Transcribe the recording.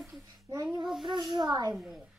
На невоображаемые.